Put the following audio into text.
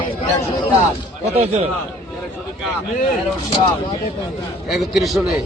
কত হয়েছে? 3100 নেই।